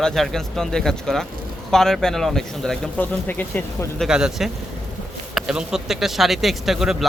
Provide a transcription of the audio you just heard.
Jharkhand stone দিয়ে কাজ করা। পাড়ের প্যানেল অনেক সুন্দর, একদম প্রথম থেকে শেষ পর্যন্ত কাজ আছে। এবং প্রত্যেকটা শাড়িতে এক্সট্রা করে।